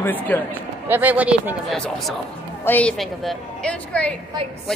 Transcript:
It's good. River, what do you think of it? It was awesome. What do you think of it? It was great. Like.